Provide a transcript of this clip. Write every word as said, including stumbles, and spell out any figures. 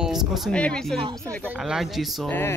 Discussing with the Alhaji, so.